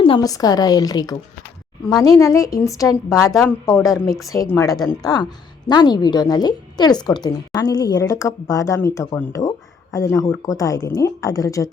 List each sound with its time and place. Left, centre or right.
0.0 s a woman's voice: centre